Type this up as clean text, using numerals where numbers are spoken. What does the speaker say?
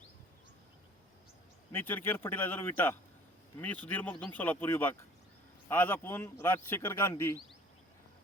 Nature care fertiliser विटा. मी सुधीर मगदुम, सोलापूर विभाग. आज आपण राजशेखर गांधी.